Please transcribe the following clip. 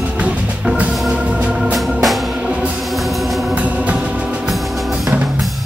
(no speech)